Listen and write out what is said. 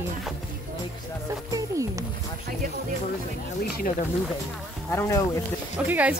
So pretty. At least you know they're moving. I don't know if. Okay, guys.